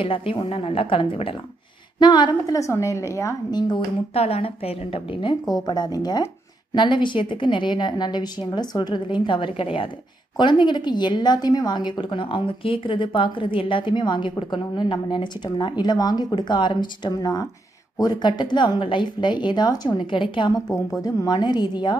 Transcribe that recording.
எல்லாத்தையும் ஒன்றா நல்லா கலந்து விடலாம். நான் ஆரம்பத்தில் சொன்னேன் இல்லையா, நீங்கள் ஒரு முட்டாளான பேரண்ட் அப்படின்னு கோவப்படாதீங்க. நல்ல விஷயத்துக்கு நிறைய நல்ல விஷயங்களை சொல்கிறதுலையும் தவறு கிடையாது. குழந்தைங்களுக்கு எல்லாத்தையுமே வாங்கி கொடுக்கணும், அவங்க கேட்குறது பார்க்குறது எல்லாத்தையுமே வாங்கி கொடுக்கணும்னு நம்ம நினச்சிட்டோம்னா, இல்லை வாங்கி கொடுக்க ஆரம்பிச்சிட்டோம்னா, ஒரு கட்டத்தில் அவங்க லைஃப்பில் ஏதாச்சும் ஒன்று கிடைக்காம போகும்போது மன ரீதியாக